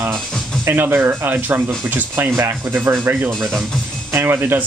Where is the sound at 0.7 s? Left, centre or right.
Right.